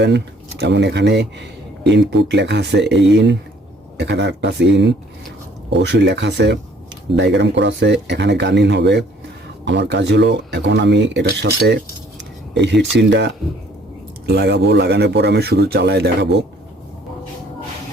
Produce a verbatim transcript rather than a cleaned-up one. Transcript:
যেমন এখানে ইনপুট লেখা আছে, এই ইন, এখানে একটা আছে ইন, অবশ্যই লেখা আছে, ডায়াগ্রাম করা আছে, এখানে গান ইন হবে। আমার কাজ হলো এখন আমি এটার সাথে এই হিটসিনটা লাগাবো। লাগানোর পর আমি শুধু চালায় দেখাবো।